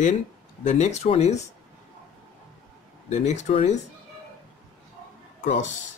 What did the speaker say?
Then the next one is cross.